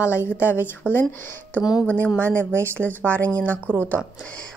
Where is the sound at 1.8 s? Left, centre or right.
Left.